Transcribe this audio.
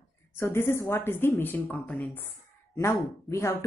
So this is what is the machine components. Now we have to